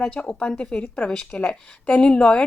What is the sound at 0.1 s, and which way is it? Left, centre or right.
Speech, centre.